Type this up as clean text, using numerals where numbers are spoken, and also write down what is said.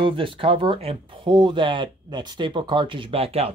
Move this cover and pull that staple cartridge back out.